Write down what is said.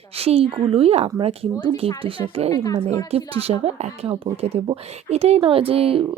সেইগুলোই আমরা কিন্তু গিফট হিসেবে একে অপরকে দেবো। এটাই নয় যে।